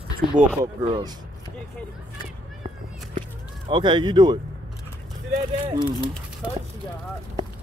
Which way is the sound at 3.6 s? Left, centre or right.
Centre.